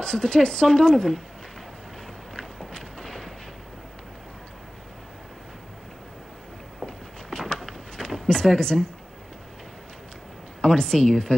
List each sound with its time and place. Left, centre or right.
0.0 s speech: centre
3.0 s artillery fire: centre
7.3 s a sound: centre
10.6 s speech: centre